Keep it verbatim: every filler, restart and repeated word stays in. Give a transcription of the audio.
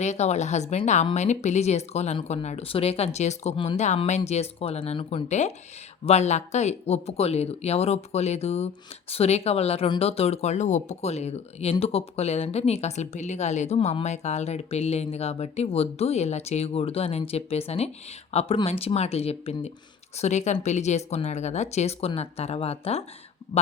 సురేఖ వాళ్ళ హస్బెండ్ ఆ అమ్మాయిని పెళ్లి చేసుకోవాలనుకున్నాడు. సురేఖని చేసుకోకముందే ఆ అమ్మాయిని చేసుకోవాలని అనుకుంటే వాళ్ళ అక్క ఒప్పుకోలేదు. ఎవరు ఒప్పుకోలేదు? సురేఖ వాళ్ళ రెండో తోడుకోళ్ళు ఒప్పుకోలేదు. ఎందుకు ఒప్పుకోలేదంటే, నీకు అసలు పెళ్ళి కాలేదు, మా అమ్మాయికి ఆల్రెడీ పెళ్ళి అయింది కాబట్టి వద్దు, ఇలా చేయకూడదు అని అని చెప్పేసి అని అప్పుడు మంచి మాటలు చెప్పింది. సురేఖని పెళ్లి చేసుకున్నాడు కదా, చేసుకున్న తర్వాత.